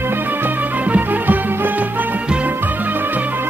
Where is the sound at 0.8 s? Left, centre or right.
Right.